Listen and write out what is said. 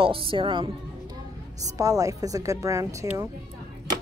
Serum. Spa Life is a good brand too.